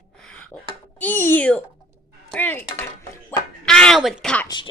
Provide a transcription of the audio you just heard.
Ew. I would catch.